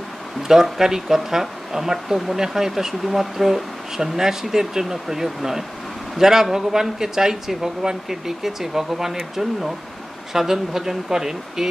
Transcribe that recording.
দরকারি কথা। আমার তো মনে হয় এটা শুধুমাত্র সন্ন্যাসীদের জন্য প্রয়োগ নয়, যারা ভগবানকে চাইছে, ভগবানকে ডেকেছে, ভগবানের জন্য সাধন ভজন করেন।